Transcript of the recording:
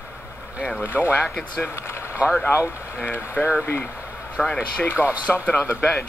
And with no Atkinson, Hart out, and Farabee trying to shake off something on the bench.